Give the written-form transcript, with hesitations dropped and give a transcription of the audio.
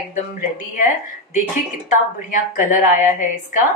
एकदम रेडी है। देखिए कितना बढ़िया कलर आया है इसका।